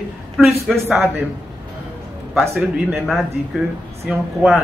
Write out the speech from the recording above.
Plus que ça même. Parce que lui-même a dit que si on croit.